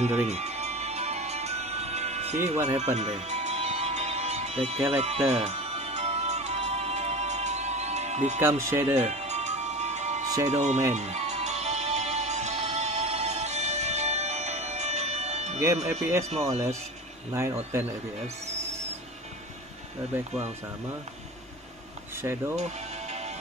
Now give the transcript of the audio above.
Rendering. See what happened there? The character become shadow man. Game FPS more or less 9 or 10 FPS. Lebih kurang sama. Shadow.